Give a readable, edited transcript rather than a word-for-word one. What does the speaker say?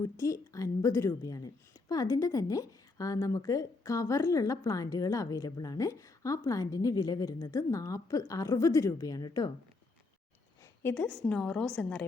150 രൂപയാണ്. അപ്പോൾ അതിന്റെ തന്നെ നമുക്ക് കവറിലുള്ള പ്ലാന്റുകൾ അവൈലബിൾ ആണ്. ആ പ്ലാന്റിന് വില വരുന്നത് 60 രൂപയാണ് കേട്ടോ. ഇത് സ്നോറോസ്.